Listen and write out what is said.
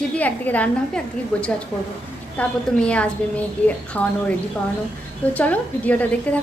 দিয়ে একদিকে রান্না হবে, একদিকে গোছগাছ করবো। তারপর তো মেয়ে আসবে, মেয়েকে খাওয়ানো, রেডি করানো। তো চলো ভিডিওটা দেখতে থাকো।